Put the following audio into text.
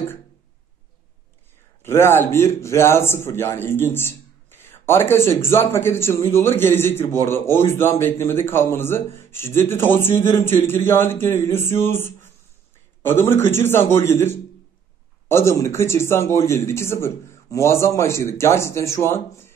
Real 1, Real 0, yani ilginç. Arkadaşlar güzel paket açılım videoları gelecektir bu arada. O yüzden beklemede kalmanızı şiddetle tavsiye ederim. Tehlikeli geldik yine Vinicius. Adamını kaçırırsan gol gelir. Adamını kaçırırsan gol gelir. 2-0. Muazzam başladık. Gerçekten şu an.